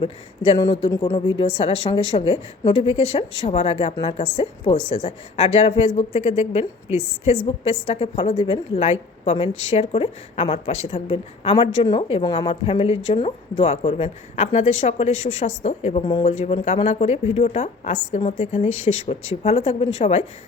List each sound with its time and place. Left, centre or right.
0.0 s a woman's voice: centre